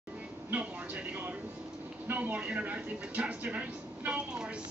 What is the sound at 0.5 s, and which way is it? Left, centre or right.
Speech, centre.